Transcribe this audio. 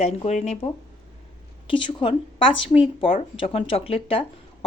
করে নেব। কিছুক্ষণ 5 মিনিট পর যখন চকলেটটা